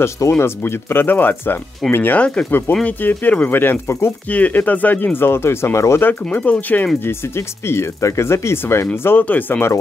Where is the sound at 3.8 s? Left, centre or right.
Left.